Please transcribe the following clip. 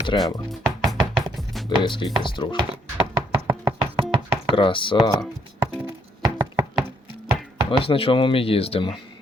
Треба. Диви, скільки стружки. Краса. Ось на чому ми їздимо.